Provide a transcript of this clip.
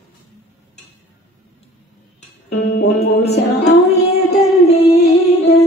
我不想熬夜等你。